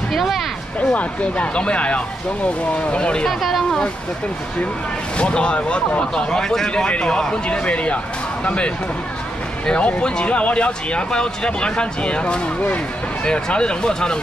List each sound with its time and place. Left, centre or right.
0.1 s speech: centre
0.7 s speech: left
3.3 s speech: centre
5.1 s speech: left